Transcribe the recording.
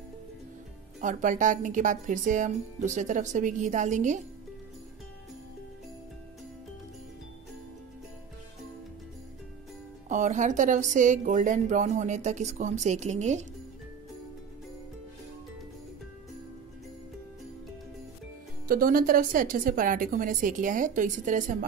और पलटाने के बाद फिर से हम दूसरे तरफ से भी घी डाल देंगे। और हर तरफ से गोल्डन ब्राउन होने तक इसको हम सेक लेंगे। तो दोनों तरफ से अच्छे से पराठे को मैंने सेक लिया है। तो इसी तरह से हम